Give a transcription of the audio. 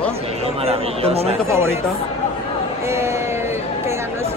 Sí, maravilloso. ¿Tu momento favorito? Que ganó.